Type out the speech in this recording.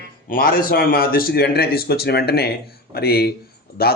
మారుస్వామి మా దృష్టికి వెంటనే తీసుకొచ్చిన వెంటనే మరి.